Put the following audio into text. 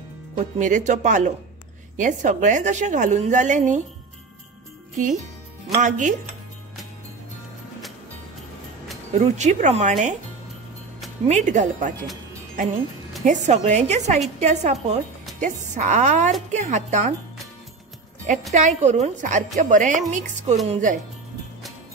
कोथमिरेचो पालो. हें सगळें जशें घालून जालें न्ही की मागीर रुची प्रमाणे मीठ घालपाचें. आनी हें सगळें जें साहित्य आसा पळय तें सारकें हातान एकठांय करून सारकें बरें मिक्स करूंक जाय.